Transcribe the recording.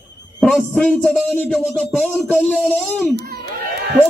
ప్రశ్నించడానికి ఒక పవన్ కళ్యాణ్.